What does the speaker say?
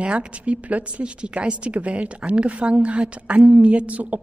Merkt, wie plötzlich die geistige Welt angefangen hat, an mir zu